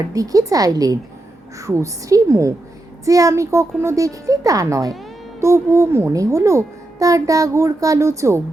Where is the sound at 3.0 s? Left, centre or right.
Right.